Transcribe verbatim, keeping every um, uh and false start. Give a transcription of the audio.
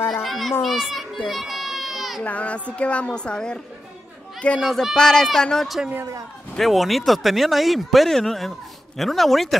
Para Monster Clown. Así que vamos a ver qué nos depara esta noche, mi Edgar. Qué bonitos, tenían ahí Imperio en, en, en una bonita.